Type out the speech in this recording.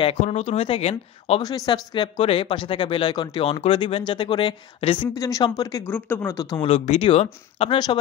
এখনও নতুন হয়ে থাকেন অবশ্যই সাবস্ক্রাইব করে পাশে থাকা বেল আইকনটি অন করে দিবেন, যাতে করে রেসিং পিজন সম্পর্কে গুরুত্বপূর্ণ তথ্যমূলক ভিডিও আপনারা সবার।